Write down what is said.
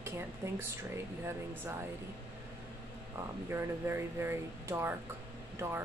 Can't think straight. You have anxiety. You're in a very, very dark, dark.